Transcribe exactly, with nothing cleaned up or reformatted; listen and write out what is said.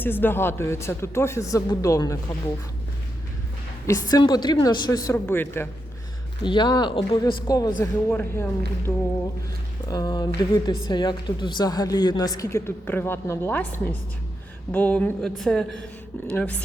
Всі здогадуються, тут офіс забудовника був. І з цим потрібно щось робити. Я обов'язково з Георгієм буду е, дивитися, як тут взагалі, наскільки тут приватна власність, бо це всі.